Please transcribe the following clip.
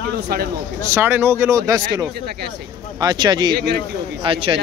9.5 kilo, 10 kilo. अच्छा जी, अच्छा।